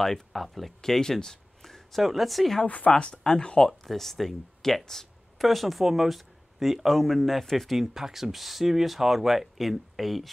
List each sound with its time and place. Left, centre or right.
0.0 s speech: centre
2.6 s speech: left
3.0 s speech: left
3.6 s speech: centre
7.8 s speech: centre